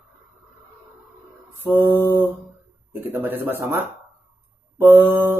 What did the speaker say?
F. Yuk kita baca sama-sama. P.